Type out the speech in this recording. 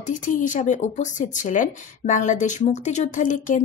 অতিথি হিসাবে উপস্থিত ছিলেন বাংলাদেশ মুক্তিযোদ্ধা লীগ।